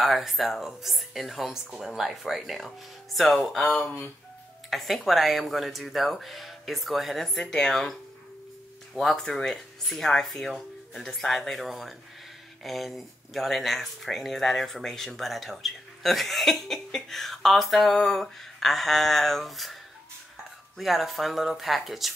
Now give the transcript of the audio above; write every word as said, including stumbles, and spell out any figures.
Ourselves in homeschooling life right now. So, um, I think what I am gonna do though is go ahead and sit down, walk through it, see how I feel, and decide later on. And y'all didn't ask for any of that information, but I told you. Okay. Also, I have, we got a fun little package.